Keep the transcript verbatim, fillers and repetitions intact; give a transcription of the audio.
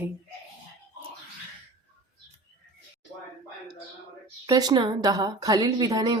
प्रश्न दहा. खालील विधाने.